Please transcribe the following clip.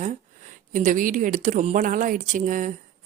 இந்த வீடியோ எடுத்து ரொம்ப நாள் ஆயிடுச்சுங்க.